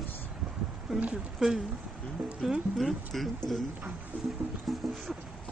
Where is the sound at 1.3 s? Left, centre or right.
Centre.